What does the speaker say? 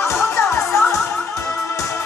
혼자 왔어?